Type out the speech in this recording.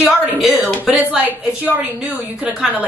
She already knew, but it's like, if she already knew, you could have kind of